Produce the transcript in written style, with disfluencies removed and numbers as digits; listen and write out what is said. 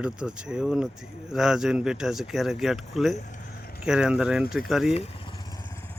ખેડૂતો છે, એવું નથી. રાહ જોઈને બેઠા છે ક્યારે ગેટ ખુલે, ક્યારે અંદર એન્ટ્રી કરીએ.